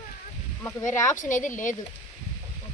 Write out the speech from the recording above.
మాకు వేరే ఆప్షన్ ఏది లేదు.